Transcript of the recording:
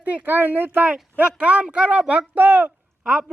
કાંઈ નહીં થાય. એક કામ કરો ભક્તો, આપ.